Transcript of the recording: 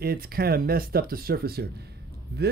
It's kind of messed up the surface here.